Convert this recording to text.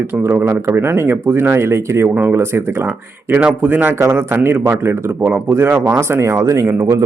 தொந்தரவுகள்லாம் இருக்குது அப்படின்னா நீங்கள் புதினா இலைக்கீரை உணவுகளை சேர்த்துக்கலாம். இல்லைனா புதினா கலந்த தண்ணீர் பாட்டில் எடுத்துகிட்டு போகலாம். புதினா வாசனையாவது நீங்கள் நுகர்ந்து.